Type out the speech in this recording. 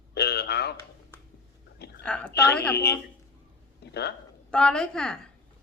เออเอา อ่ะต่อเลยค่ะปู่ ฮะ ต่อเลยค่ะ